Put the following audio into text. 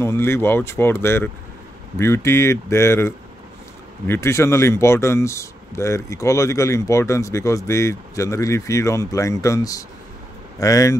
Only vouch for their beauty, their nutritional importance, their ecological importance, because they generally feed on planktons and